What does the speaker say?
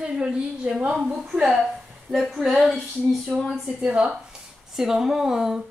Très joli, j'aime vraiment beaucoup la couleur, les finitions, etc. C'est vraiment...